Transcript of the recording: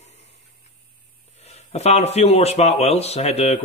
I found a few more spot welds. I had to